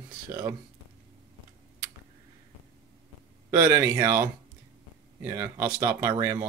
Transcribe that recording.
So, but anyhow, yeah, I'll stop my rambling.